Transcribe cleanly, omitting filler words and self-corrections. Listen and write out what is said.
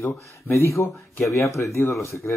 Me dijo que había aprendido los secretos.